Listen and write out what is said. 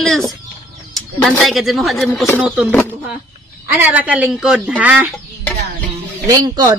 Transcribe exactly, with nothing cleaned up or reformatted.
Luz. Bantay ka dyan mo, dyan mo kusnuton ha. Ana ra ka lingkod ha. Lingkod.